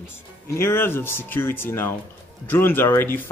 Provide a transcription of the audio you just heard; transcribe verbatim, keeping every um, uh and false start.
In areas of security now, drones are already